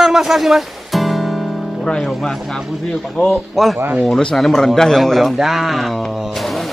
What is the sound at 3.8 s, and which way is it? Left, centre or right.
Speech, right.